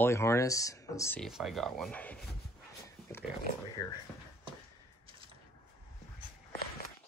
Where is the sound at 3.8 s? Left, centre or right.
Centre.